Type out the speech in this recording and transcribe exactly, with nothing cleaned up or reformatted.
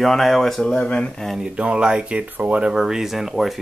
You're on i O S eleven and you don't like it for whatever reason, or if you